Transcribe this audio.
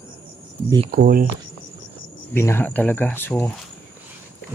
Bicol, binaha talaga. So